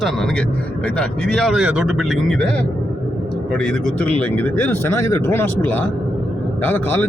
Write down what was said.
ನನಗೆ, ಆಯ್ತಾ? ಇದು ಯಾವ್ದು ದೊಡ್ಡ ಬಿಲ್ಡಿಂಗ್ ಹಿಂಗಿದೆ ನೋಡಿ, ಇದು ಗೊತ್ತಿರಲಿಲ್ಲ ಹಿಂಗಿದೆ. ಏನು ಚೆನ್ನಾಗಿದೆ, ಡ್ರೋನ್ ಹಾರಿಸ್ಬಿಡ್ಲಾ? ಯಾವ್ದೋ ಕಾಲೇಜ್.